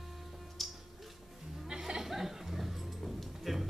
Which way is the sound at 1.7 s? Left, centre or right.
Centre.